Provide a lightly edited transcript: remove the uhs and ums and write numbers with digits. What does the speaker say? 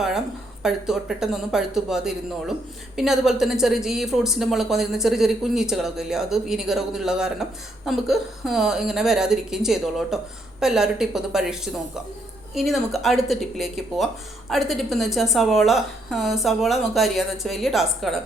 പഴം പെട്ടെന്നൊന്നും പഴുത്തു പോകാതെ ഇരുന്നോളും. പിന്നെ അതുപോലെ തന്നെ ചെറിയ ഈ ഫ്രൂട്ട്സിന്റെ മുകളൊക്കെ വന്നിരുന്ന ചെറിയ ചെറിയ കുഞ്ഞീച്ചകളൊക്കെ ഇല്ലേ, അത് വിനിഗറൊക്കെ ഉള്ള കാരണം നമുക്ക് ഇങ്ങനെ വരാതിരിക്കുകയും ചെയ്തോളൂ കേട്ടോ. അപ്പോൾ എല്ലാവരും ടിപ്പൊന്ന് പരീക്ഷിച്ച് നോക്കാം. ഇനി നമുക്ക് അടുത്ത ടിപ്പിലേക്ക് പോവാം. അടുത്ത ടിപ്പെന്ന് വെച്ചാൽ സവോള നമുക്ക് അരിയാന്ന് വെച്ചാൽ വലിയ ടാസ്ക്കാണ്.